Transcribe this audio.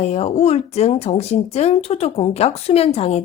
우울증, 정신증, 초조 공격, 수면장애.